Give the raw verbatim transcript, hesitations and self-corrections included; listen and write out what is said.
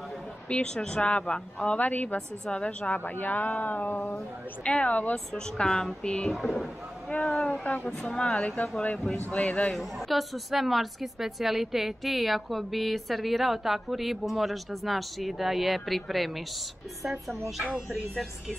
Piše žaba. Ova riba se zove žaba. Jao. E, ovo su škampi. Jao, kako su mali, kako lepo izgledaju. To su sve morski specijaliteti i ako bi servirao takvu ribu moraš da znaš i da je pripremiš. Sad sam ušla u frizerski.